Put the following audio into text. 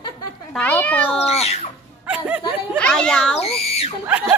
Tao po. Ayaw?